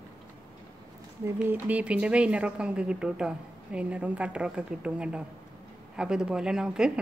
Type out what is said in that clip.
ഇത് ലീഫിന്റെ വെയിനറൊക്കെ നമുക്ക് കിട്ടും കേട്ടോ. വെയിനറും കട്ടറൊക്കെ കിട്ടും കണ്ടോ. അപ്പോൾ ഇതുപോലെ നമുക്ക്.